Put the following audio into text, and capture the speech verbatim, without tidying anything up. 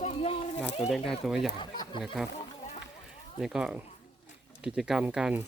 ได้ตัวเล็กได้ตัวใหญ่นะครับ นี่ก็ กิจกรรมการ